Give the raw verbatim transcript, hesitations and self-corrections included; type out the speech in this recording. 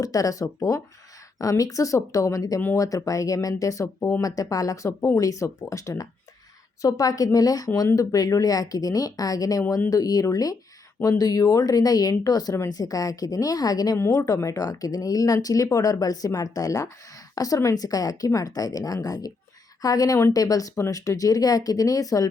ಥರ ಸೊಪ್ಪು, ಮಿಕ್ಸ್ ಸೊಪ್ಪು ತೊಗೊಂಬಂದಿದ್ದೆ ಮೂವತ್ತು ರೂಪಾಯಿಗೆ. ಮೆಂತ್ಯ ಸೊಪ್ಪು ಮತ್ತು ಪಾಲಕ್ ಸೊಪ್ಪು, ಹುಳಿ ಸೊಪ್ಪು ಅಷ್ಟನ್ನು. ಸೊಪ್ಪು ಹಾಕಿದ ಮೇಲೆ ಒಂದು ಬೆಳ್ಳುಳ್ಳಿ ಹಾಕಿದ್ದೀನಿ, ಹಾಗೆಯೇ ಒಂದು ಈರುಳ್ಳಿ, ಒಂದು ಏಳರಿಂದ ಎಂಟು ಹಸಿರು ಮೆಣಸಿನ್ಕಾಯಿ ಹಾಕಿದ್ದೀನಿ, ಹಾಗೆಯೇ ಮೂರು ಟೊಮೆಟೊ ಹಾಕಿದ್ದೀನಿ. ಇಲ್ಲಿ ನಾನು ಚಿಲ್ಲಿ ಪೌಡರ್ ಬಳಸಿ ಮಾಡ್ತಾಯಿಲ್ಲ, ಹಸಿರು ಮೆಣಸಿನ್ಕಾಯಿ ಹಾಕಿ ಮಾಡ್ತಾಯಿದ್ದೀನಿ ಹಂಗಾಗಿ. ಹಾಗೆಯೇ ಒಂದು ಟೇಬಲ್ ಸ್ಪೂನಷ್ಟು ಜೀರಿಗೆ ಹಾಕಿದ್ದೀನಿ. ಸ್ವಲ್ಪ.